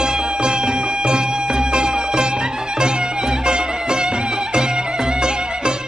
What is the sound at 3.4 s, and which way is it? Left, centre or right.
Music, centre.